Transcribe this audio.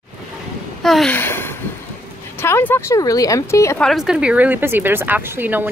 Town's actually really empty. I thought it was going to be really busy, but there's actually no one.